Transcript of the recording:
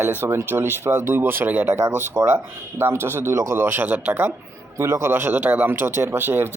Mileage পাবেন 40 plus, 2 বছরের গাড়িটা কাগজ করা। দাম চলছে 2,10,000 টাকা, 2,10,000 টাকা দাম চলছে। এর পাশে।